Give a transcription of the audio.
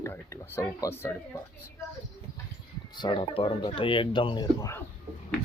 टाईटला 5.25, 5.5 सडा पर्यंत आता एकदम निर्मळ.